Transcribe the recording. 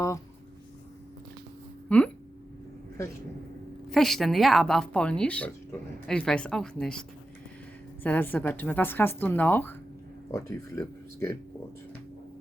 Hm? Fechten. Fechten, ja, aber auf Polnisch? Weiß ich doch nicht. Ich weiß auch nicht. Zaraz zobaczymy. Was hast du noch? Otti Flip Skateboard.